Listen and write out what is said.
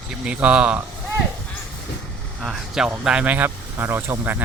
คลิปนี้ก็ จะออกได้ไหมครับ มารอชมกันนะ